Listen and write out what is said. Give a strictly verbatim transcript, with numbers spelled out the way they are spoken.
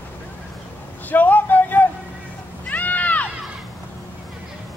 Show up, Megan! Yeah!